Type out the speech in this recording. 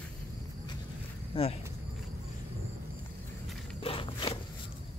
Này.